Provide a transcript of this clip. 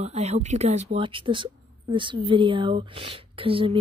I hope you guys watch this video, because I mean,